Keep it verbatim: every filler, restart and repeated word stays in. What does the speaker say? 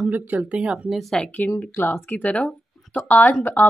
हम लोग चलते हैं अपने सेकंड क्लास की तरफ। तो आज आप।